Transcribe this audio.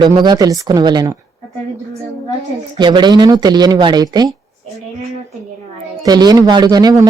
దృఢముగా తెలుసుకునవలెను. అతడు దృఢముగా తెలుసు. ఎవడైనను తెలియని వాడైతే ఎవడైనా తెలియని వాడైతే తెలియని వాడుగానే.